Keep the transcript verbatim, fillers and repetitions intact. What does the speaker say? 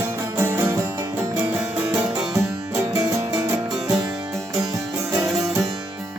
(no speech)